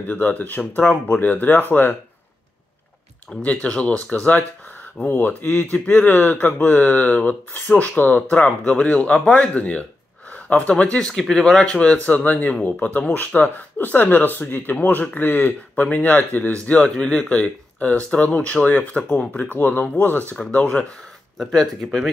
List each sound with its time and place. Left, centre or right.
0.0 s speech: left
0.8 s speech: centre
1.2 s speech: left
3.3 s speech: centre
3.6 s speech: left
12.1 s speech: left
21.5 s speech: centre